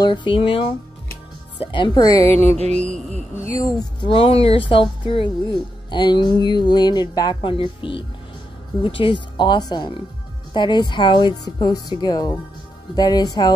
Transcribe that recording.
Or female. It's the Emperor energy. You've thrown yourself through a loop and you landed back on your feet, which is awesome. That is how it's supposed to go. That is how